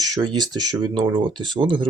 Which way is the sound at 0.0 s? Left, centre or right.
Centre.